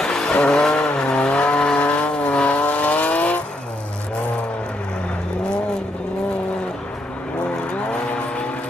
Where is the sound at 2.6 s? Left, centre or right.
Left; by 7.1 s centre.